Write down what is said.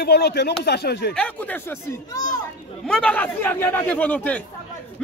Volonté non pou sa chanje. Écoutez ceci. Mwen pa ka di Ariel pa gen volonté.